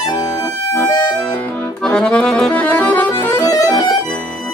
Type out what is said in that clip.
(no speech)